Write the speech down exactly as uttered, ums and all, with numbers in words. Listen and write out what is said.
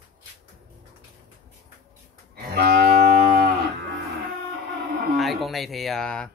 Hai con này thì.